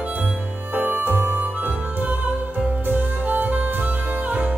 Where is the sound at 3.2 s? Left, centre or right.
Right.